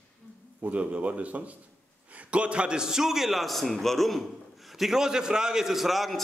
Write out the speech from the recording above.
Oder wer war das sonst? Gott hat es zugelassen. Warum? Die große Frage ist das Fragen.